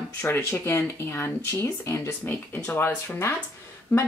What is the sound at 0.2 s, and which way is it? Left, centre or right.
A woman's voice, left.